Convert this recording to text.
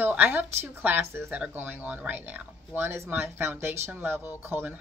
So I have two classes that are going on right now. One is my foundation level colon